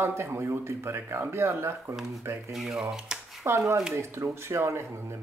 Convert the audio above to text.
Es muy útil para cambiarlas con un pequeño manual de instrucciones donde